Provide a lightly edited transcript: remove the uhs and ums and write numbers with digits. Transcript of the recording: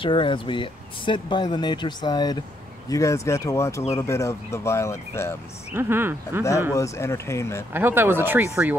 Sure, as we sit by the nature side, you guys got to watch a little bit of the Violent Femmes. And that was entertainment. I hope that was a treat for you.